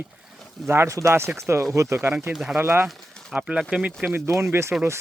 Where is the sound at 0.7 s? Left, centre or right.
Right.